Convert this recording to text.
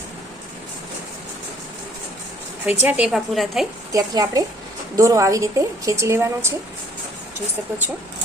હવે જ્યાં ટેભા પૂરા થાય ત્યાંથી આપણે દોરો આવી રીતે ખેંચી લેવાનો છે. જોઈ શકો છો.